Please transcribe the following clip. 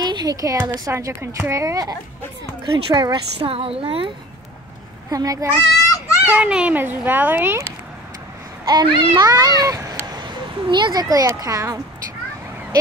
Aka Alessandra Contreras, something like that. Her name is Valerie, and my Musical.ly account.